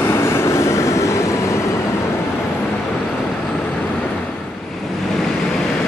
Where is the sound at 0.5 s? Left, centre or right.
Left.